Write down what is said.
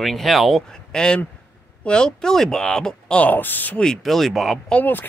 Hell, and, well, Billy Bob, oh, sweet Billy Bob, almost